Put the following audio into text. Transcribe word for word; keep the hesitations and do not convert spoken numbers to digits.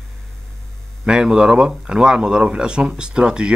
ما هي المضاربة؟ أنواع المضاربة في الأسهم، استراتيجيات.